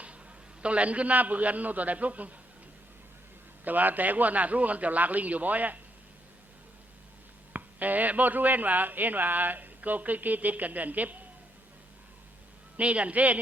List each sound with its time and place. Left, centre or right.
0.6 s a man's voice: right
3.6 s a man's voice: right
7.5 s a man's voice: right
12.7 s a man's voice: right